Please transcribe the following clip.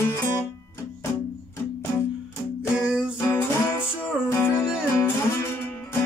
Is the one sure feeling.